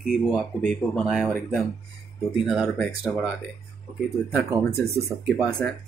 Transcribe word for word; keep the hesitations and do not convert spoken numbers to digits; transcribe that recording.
कि वो आपको बेवकूफ़ बनाए और एकदम दो तीन हज़ार रुपये एक्स्ट्रा बढ़ा दे। ओके, तो इतना कॉमन सेंस तो सबके पास है।